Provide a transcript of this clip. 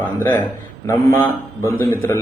ಅಂದರೆ ನಮ್ಮ ಬಂಧು ಮಿತ್ರರಲ್ಲಿ.